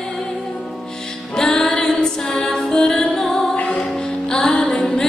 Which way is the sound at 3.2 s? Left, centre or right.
Centre.